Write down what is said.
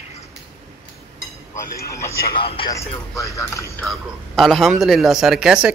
वालेकुम अस्सलाम, कैसे हो भाईजान, ठीक ठाक हो? अल्हम्दुलिल्लाह सर, कैसे?